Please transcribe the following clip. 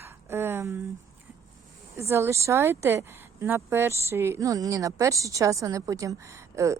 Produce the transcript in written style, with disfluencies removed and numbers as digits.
Залишайте на перший, ну не на перший час, вони потім.